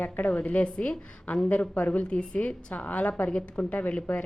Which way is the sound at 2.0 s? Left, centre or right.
Left.